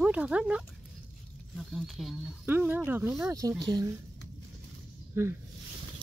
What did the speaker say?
อุ้ย ดอกงามเนาะ ดอกยังแข็งอยู่ ยังดอกน้อยๆ แข็งๆ